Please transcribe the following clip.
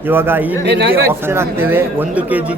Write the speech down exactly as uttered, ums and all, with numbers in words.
ಇವಾಗ ಈ ಮೀನಿಗೆ ಆಕ್ಷನ್ ಹಾಕ್ತೇವೆ. ಒಂದು ಕೆ.